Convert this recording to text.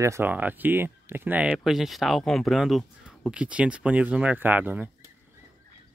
Olha só, aqui é que na época a gente estava comprando o que tinha disponível no mercado, né?